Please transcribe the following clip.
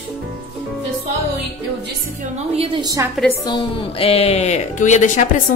Pessoal, eu disse que eu não ia deixar a pressão, que eu ia deixar a pressão.